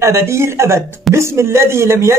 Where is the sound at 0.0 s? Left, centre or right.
Right.